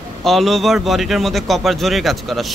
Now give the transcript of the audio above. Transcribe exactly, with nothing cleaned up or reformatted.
All over বডিটার মধ্যে copper জরির কাজ করা।